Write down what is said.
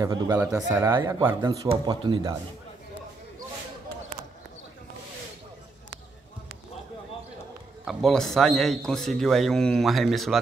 Do Galatasaray, aguardando sua oportunidade. A bola sai, né, e conseguiu aí um arremesso.